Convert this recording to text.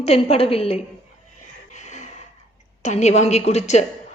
தென்படவில்லை. தண்ணி வாங்கி குடிச்ச.